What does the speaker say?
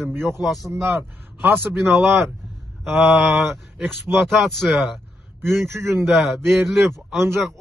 Yoxlasınlar, hansı binalar ekspluatasiya bugünkü gündə verilib, ancaq.